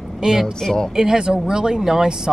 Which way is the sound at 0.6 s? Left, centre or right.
Centre.